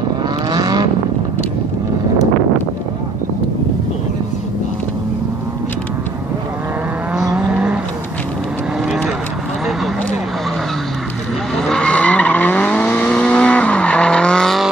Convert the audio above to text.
(no speech)